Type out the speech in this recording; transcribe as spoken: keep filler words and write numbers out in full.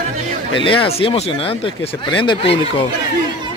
Peleas así emocionantes que se prende el público.